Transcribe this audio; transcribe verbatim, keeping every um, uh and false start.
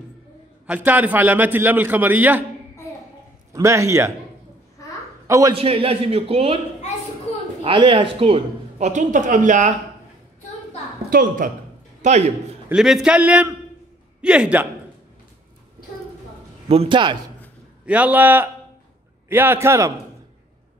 هل تعرف علامات اللام القمرية؟ ما هي؟ أول شيء لازم يكون سكون. عليها سكون، وتنطق أم لا؟ تنطق. تنطق. طيب اللي بيتكلم يهدأ. تنطق. ممتاز. يلا يا كرم.